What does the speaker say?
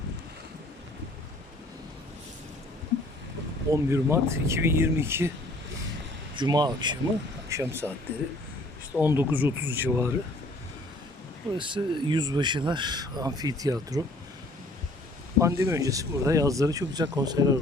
11 Mart 2022 Cuma akşamı, akşam saatleri. İşte 19.30 civarı. Burası Yüzbaşılar Amfiteyatro. Pandemi öncesi burada yazları çok güzel konserler.